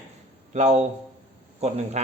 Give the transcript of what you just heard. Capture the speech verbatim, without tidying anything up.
เรากดหนึ่งครั้ง